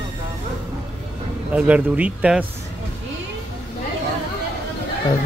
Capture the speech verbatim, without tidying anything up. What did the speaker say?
Las verduritas. Las